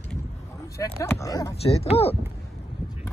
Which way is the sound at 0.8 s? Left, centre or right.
Centre.